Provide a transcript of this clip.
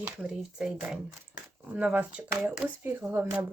Мрій в цей день. На вас чекає успіх, головне.